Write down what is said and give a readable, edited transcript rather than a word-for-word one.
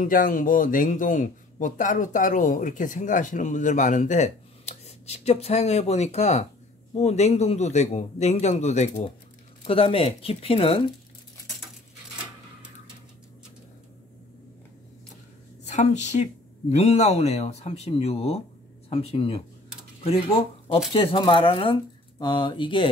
냉장 뭐 냉동 뭐 따로따로 이렇게 생각하시는 분들 많은데, 직접 사용해 보니까 뭐 냉동도 되고 냉장도 되고, 그 다음에 깊이는 36 나오네요. 36. 그리고 업체에서 말하는 이게